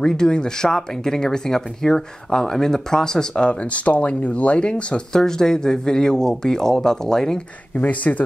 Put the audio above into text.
Redoing the shop and getting everything up in here. I'm in the process of installing new lighting, so Thursday the video will be all about the lighting. You may see that